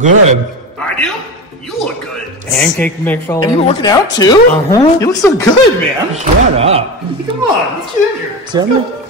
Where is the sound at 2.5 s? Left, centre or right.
Centre.